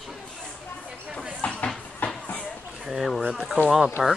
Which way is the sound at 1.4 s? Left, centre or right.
Left.